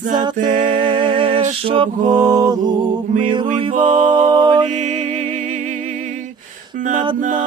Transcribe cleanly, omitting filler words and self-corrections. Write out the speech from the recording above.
За те, щоб голуб миру й волі над